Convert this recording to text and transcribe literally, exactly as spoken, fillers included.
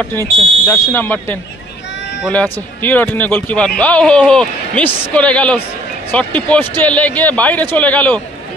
নিচ্ছে jersey number ten বলে আছে টিরটিনের গোলকিপার। ও হো হো, মিস করে গেল, শটটি পোস্টে লেগে বাইরে চলে গেল।